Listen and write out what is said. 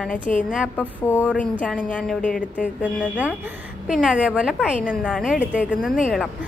ചെയ്യുന്നത്. അപ്പോൾ 4 ഇഞ്ചാണ് ഞാനിവിടെ എടുത്തേക്കുന്നത്. പിന്നെ അതേപോലെ 11 എടുത്തേക്കുന്നത് നീളം.